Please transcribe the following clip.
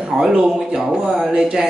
Hỏi luôn cái chỗ Lê Trang.